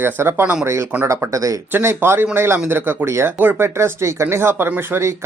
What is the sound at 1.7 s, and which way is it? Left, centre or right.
Speech, right.